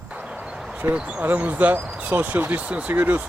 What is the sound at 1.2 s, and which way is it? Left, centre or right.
Speech, right.